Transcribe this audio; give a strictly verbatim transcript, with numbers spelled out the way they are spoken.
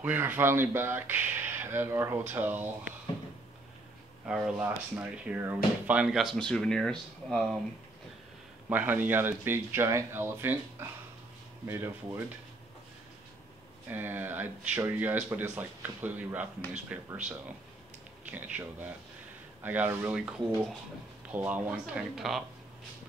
We are finally back at our hotel. Our last night here. We finally got some souvenirs. Um, my honey got a big giant elephant made of wood. And I'd show you guys, but it's like completely wrapped in newspaper, so can't show that. I got a really cool Palawan tank top.